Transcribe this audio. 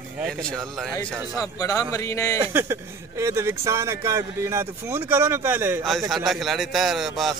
इंशाअल्लाह इंशाअल्लाह। बड़ा मरीना है। ये तो विकसान का गुटीना तो फोन करो ना पहले। आज साडा खिलाड़ी तैयार बस।